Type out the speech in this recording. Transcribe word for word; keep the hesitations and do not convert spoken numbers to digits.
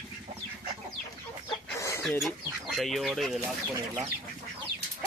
சரி, கையோடு இதை லாக் பண்ணிடலாம்.